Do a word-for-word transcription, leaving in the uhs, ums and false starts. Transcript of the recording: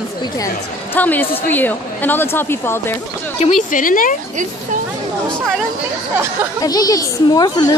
We can't. Tell me this is for you and all the tall people out there. Can we fit in there? It's so I don't think so. I think it's more for little.